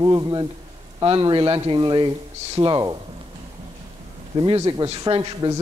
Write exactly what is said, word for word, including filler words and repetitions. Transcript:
Movement unrelentingly slow. The music was French, Brazilian.